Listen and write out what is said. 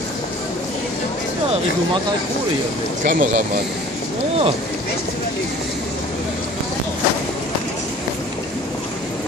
Ja, Rico macht halt Kohle hier. Kameramann. Ja.